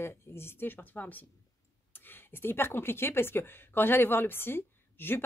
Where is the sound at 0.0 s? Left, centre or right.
Left.